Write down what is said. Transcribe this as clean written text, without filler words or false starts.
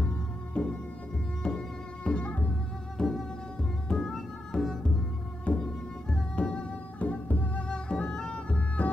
(no speech)